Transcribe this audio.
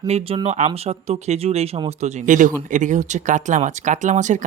চাটনির জন্য আমসত্ত্ব, খেজুর, এই সমস্ত জিনিস। এই দেখুন, এদিকে হচ্ছে কাতলা মাছ। কাতলা মাছের।